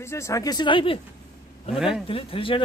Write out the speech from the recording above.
Sen kesin ayıp.